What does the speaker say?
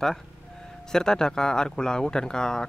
Serta ada KA Argo Lawu dan KA.